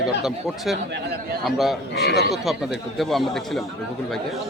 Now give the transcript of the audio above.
দরদাম করছেন, আমরা সেটা তথ্য আপনাদের একটু দেবো। আমরা দেখছিলাম রফিকুল ভাইকে।